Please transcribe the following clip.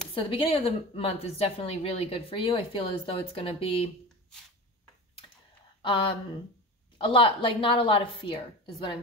So the beginning of the month is definitely really good for you. I feel as though it's going to be a lot, like not a lot of fear is what I'm